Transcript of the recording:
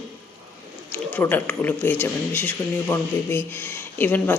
প্রোডাক্টগুলো পেয়ে যাবেন। বিশেষ করে newborn baby, even.